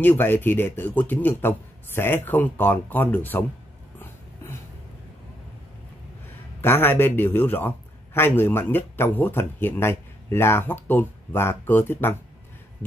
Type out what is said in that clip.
Như vậy thì đệ tử của Chính Nhân Tông sẽ không còn con đường sống. Cả hai bên đều hiểu rõ, hai người mạnh nhất trong Hố Thần hiện nay là Hoắc Tôn và Cơ Tuyết Băng.